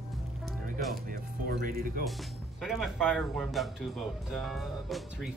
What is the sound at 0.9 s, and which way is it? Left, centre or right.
Speech, right.